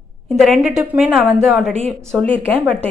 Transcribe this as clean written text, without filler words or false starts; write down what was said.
இந்த ரெண்டு டிப்புமே நான் வந்து ஆல்ரெடி சொல்லியிருக்கேன். பட்